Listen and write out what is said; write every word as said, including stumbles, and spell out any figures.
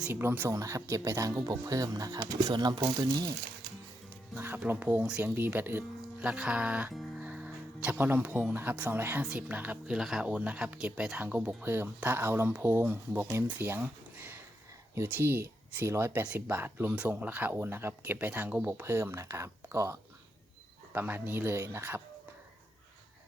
สิบรวมส่งนะครับ เก็บไปทางก็บวกเพิ่มนะครับ ส่วนลำโพงตัวนี้ นะครับลำโพงเสียงดีแบตอึดราคา เฉพาะลำโพงนะครับ สองร้อยห้าสิบ นะครับ คือราคาโอนนะครับ เก็บไปทางก็บวกเพิ่ม ถ้าเอาลำโพงบวกเมมเสียง อยู่ที่ สี่ร้อยแปดสิบ บาท รวมส่งราคาโอนนะครับ เก็บไปทางก็บวกเพิ่มนะครับ ก็ ประมาณนี้เลยนะครับ